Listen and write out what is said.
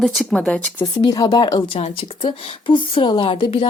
Çıkmadı açıkçası. Bir haber alacağın çıktı. Bu sıralarda biraz